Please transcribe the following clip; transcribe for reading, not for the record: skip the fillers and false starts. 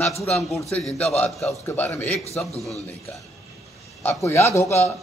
नाथूराम गोडसे जिंदाबाद का, उसके बारे में एक शब्द उन्होंने नहीं कहा। आपको याद होगा